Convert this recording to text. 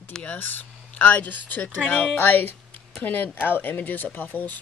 DS. I just checked it out. I printed out images of Puffles.